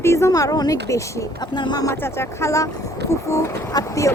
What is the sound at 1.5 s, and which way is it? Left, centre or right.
Speech, left.